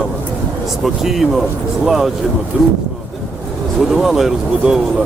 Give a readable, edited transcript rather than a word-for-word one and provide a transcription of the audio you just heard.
Спокійно, злагоджено, дружно, будувала і розбудовувала.